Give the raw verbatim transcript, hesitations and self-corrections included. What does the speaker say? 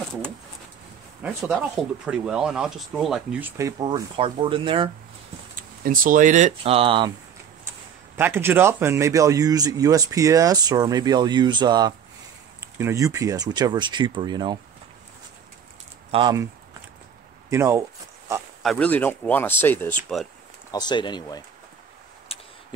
Cool. All right, so that'll hold it pretty well, and I'll just throw like newspaper and cardboard in there, insulate it, um, package it up, and maybe I'll use U S P S or maybe I'll use, uh, you know, U P S, whichever is cheaper, you know. Um, you know, I, I really don't wanna say this, but I'll say it anyway.